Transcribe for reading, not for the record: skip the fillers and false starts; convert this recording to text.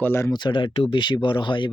কলার মোচাটা একটু বেশি বড় হয়।